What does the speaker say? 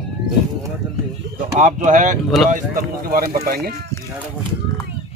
तो आप जो है थोड़ा इस तरबूज के बारे में बताएंगे।